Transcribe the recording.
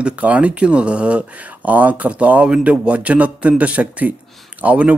ഇത് കാണിക്കുന്നത് ആ കർത്താവിന്റെ വചനത്തിന്റെ ശക്തി, അവന്.